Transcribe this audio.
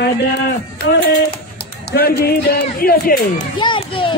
Ada Ore, Georgi dan Yoshi. Georgi.